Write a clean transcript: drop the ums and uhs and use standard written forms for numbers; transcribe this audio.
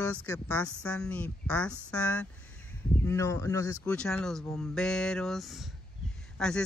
Que pasan y pasan. No, no se escuchan los bomberos. Así.